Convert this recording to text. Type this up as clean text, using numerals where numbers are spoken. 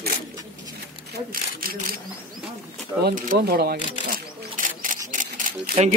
Phone थोड़ा आगे। Thank you.